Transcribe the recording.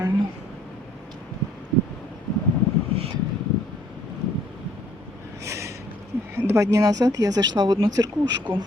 2 дні назад я зайшла в одну церквушку.